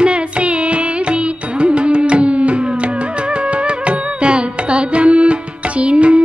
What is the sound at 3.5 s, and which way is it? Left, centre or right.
Carnatic music, right.